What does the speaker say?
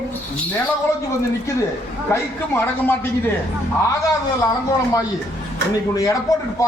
நில குழஞ்சு வந்து நிக்குது, கைக்கும் அடங்க மாட்டேங்குது, ஆகாததில் அலங்கோலமாயி இன்னைக்கு உன்னை எடை போட்டுட்டு.